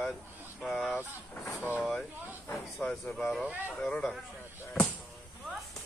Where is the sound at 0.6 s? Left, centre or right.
Centre.